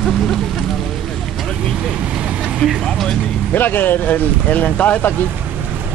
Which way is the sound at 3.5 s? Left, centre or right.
Left.